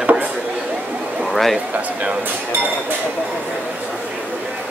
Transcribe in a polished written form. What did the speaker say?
All right. Pass it down.